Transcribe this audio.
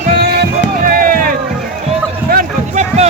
Ganpati Bappa.